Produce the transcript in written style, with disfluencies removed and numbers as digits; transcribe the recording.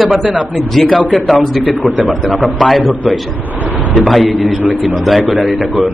পারতেন, আপনি যে কাউকে টার্মস ডিকটেট করতে পারতেন, আপনার পায়ে ধরতো এসে যে ভাই এই জিনিসগুলো কিনো, দয়া করে আর এটা করো।